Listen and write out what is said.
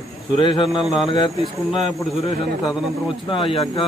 సురేష్ అన్న నాన్నగారు తీసుకున్నా, ఇప్పుడు సురేష్ అన్న తదనంతరం వచ్చినా ఇంకా.